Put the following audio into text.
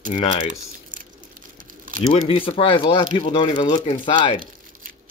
Nice. You wouldn't be surprised. A lot of people don't even look inside.